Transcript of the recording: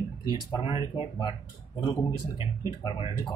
Creates permanent record, but oral communication can create permanent record.